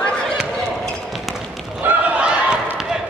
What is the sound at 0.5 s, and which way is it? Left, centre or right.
Run, centre.